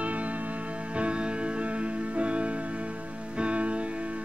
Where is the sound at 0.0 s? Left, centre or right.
Right.